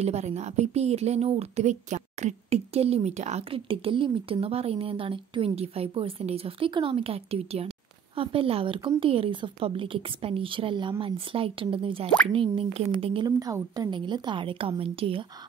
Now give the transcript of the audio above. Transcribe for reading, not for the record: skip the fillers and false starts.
പറയുന്നത്. അപ്പോൾ ഈ പേരിൽ തന്നെ ഓർത്ത് വെക്കാം, ക്രിട്ടിക്കൽ ലിമിറ്റ്. ആ ക്രിട്ടിക്കൽ ലിമിറ്റ് എന്ന് പറയുന്നത് എന്താണ്? 25% of the economic ആക്ടിവിറ്റിയാണ്. അപ്പോൾ എല്ലാവർക്കും theories of public expenditure എല്ലാം മനസ്സിലായിട്ടുണ്ടെന്ന് വിചാരിക്കുന്നു. ഇനി നിങ്ങൾക്ക് എന്തെങ്കിലും ഡൗട്ട് ഉണ്ടെങ്കിൽ താഴെ കമൻറ്റ് ചെയ്യുക.